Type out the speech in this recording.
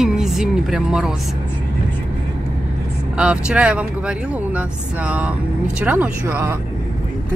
Зимний прям мороз. Вчера я вам говорила, у нас, не вчера ночью, а